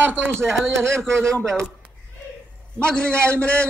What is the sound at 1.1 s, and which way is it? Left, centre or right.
Speech, right.